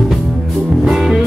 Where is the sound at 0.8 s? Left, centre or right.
Centre.